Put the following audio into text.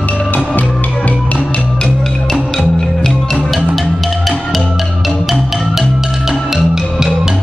(no speech)